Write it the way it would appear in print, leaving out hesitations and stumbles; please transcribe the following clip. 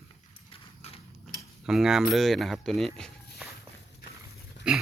งามๆเลยนะครับตัวนี้